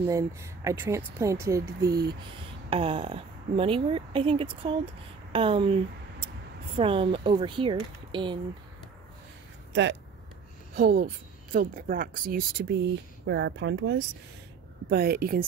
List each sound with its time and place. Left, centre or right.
0.0 s speech: centre
6.8 s speech: right
10.7 s speech: right